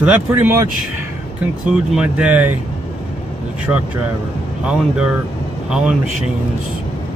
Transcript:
So that pretty much concludes my day as a truck driver, hauling dirt, hauling machines.